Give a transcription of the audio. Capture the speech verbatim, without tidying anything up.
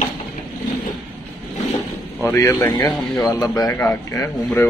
और ये लेंगे हम ये वाला बैग आके उमरे।